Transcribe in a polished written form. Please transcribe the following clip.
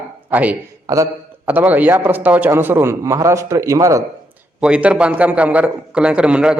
आहे. आता बघा, या प्रस्तावाच्या अनुसरून महाराष्ट्र इमारत व इतर बांधकाम कामगार कल्याणकारी मंडळाकडे.